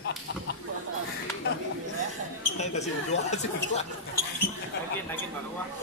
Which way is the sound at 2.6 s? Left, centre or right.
Left.